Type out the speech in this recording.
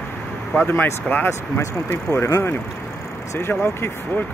Quadro mais clássico, mais contemporâneo, seja lá o que for.